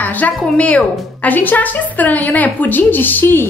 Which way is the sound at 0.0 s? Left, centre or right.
Left.